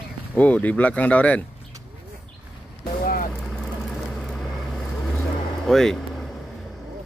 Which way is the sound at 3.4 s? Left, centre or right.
Centre.